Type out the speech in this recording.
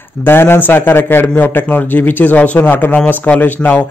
Dayanand Sagar Academy of Technology, which is also an autonomous college now.